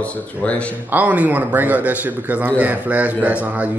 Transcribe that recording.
Situation. I don't even want to bring up that shit because I'm getting flashbacks on how you.